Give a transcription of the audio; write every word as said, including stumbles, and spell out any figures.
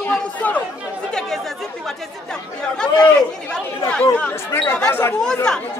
Omusolo zitegeeza zibbibwa, tezidda ku byalo. Naffe kennyini batukwata batubuuza.